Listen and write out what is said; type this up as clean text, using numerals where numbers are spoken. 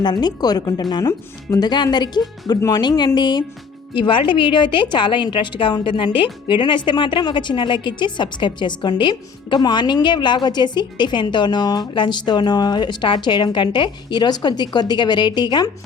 ఉండాలని కోరుకుంటున్నాను. ముందుగా అందరికీ గుడ్ మార్నింగ్ అండి. ఇవాళ వీడియో అయితే చాలా ఇంట్రెస్ట్గా ఉంటుందండి. వీడియో నచ్చితే మాత్రం ఒక చిన్న లైక్ ఇచ్చి సబ్స్క్రైబ్ చేసుకోండి. ఇంకా మార్నింగే వ్లాగ్ వచ్చేసి టిఫిన్తోనో లంచ్తోనో స్టార్ట్ చేయడం కంటే ఈరోజు కొద్దిగా వెరైటీగా.